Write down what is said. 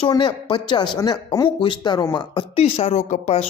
150 અને અમુક વિસ્તારોમાં અતિ સારો કપાસ.